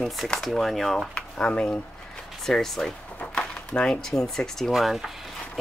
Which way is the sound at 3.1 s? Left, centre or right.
Left.